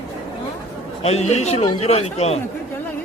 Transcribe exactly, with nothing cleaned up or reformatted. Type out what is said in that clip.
아니, 이 인실로 옮기라니까. 그렇게 연락.